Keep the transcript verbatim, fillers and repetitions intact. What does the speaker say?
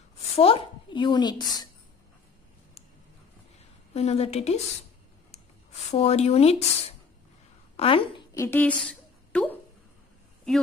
four units. We know that it is four units and it is two units.